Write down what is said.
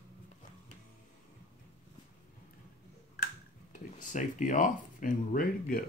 Take the safety off and we're ready to go.